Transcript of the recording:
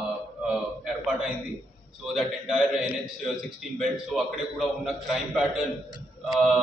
ఏర్పాటైంది. So that entire NH 16 belt, so అక్కడే కూడా ఉన్న క్రైమ్ ప్యాటర్న్.